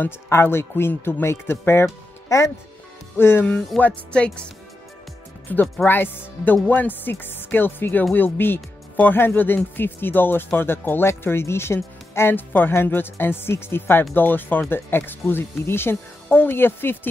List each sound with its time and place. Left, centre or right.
0.3 s a man's voice: left
2.2 s speech: left
3.2 s speech: left
3.7 s speech: centre
4.1 s speech: centre
5.5 s speech: left